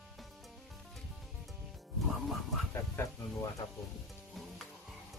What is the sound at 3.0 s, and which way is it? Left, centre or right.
Music, left.